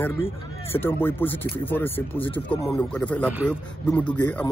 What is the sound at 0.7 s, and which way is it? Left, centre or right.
A man's voice, centre.